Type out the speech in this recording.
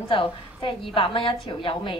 咁就即係200蚊一條有味。